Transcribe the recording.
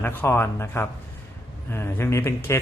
นครนะครับ ช่วงนี้เป็นเคส